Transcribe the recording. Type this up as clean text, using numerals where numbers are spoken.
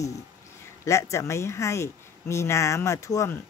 และจะไม่ให้มีน้ำมาท่วม